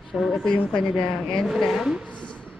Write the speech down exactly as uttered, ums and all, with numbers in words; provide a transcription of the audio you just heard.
So, ito yung kanilang entrance.